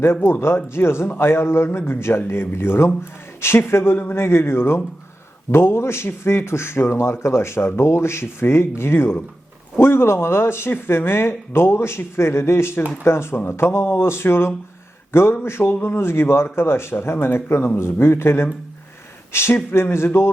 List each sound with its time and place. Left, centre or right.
0.0 s speech: left